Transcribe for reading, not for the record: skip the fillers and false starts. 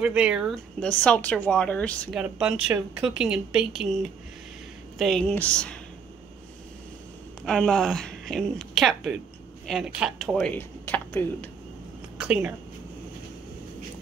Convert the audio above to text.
Over there, the seltzer waters. Got a bunch of cooking and baking things. I'm in cat food and a cat toy, cat food cleaner.